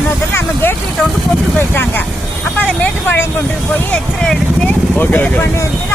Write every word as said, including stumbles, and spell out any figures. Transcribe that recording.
நம்ம கேட்டு கிட்ட வந்து போட்டு போயிட்டாங்க. அப்ப அதை மேட்டுப்பாளையம் கொண்டு போய் எக்ஸ்ரே எடுத்து இது ஓகே, ஓகே. பண்ணி.